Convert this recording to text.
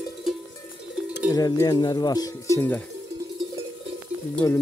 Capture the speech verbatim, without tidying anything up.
İlerleyenler var içinde. Bir bölüm.